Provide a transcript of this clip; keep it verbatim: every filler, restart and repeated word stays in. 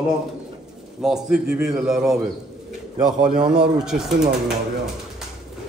Lastik gibiydiler abi. Yakalayanlar uçursunlar bunları ya.